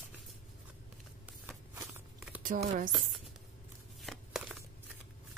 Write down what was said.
Taurus.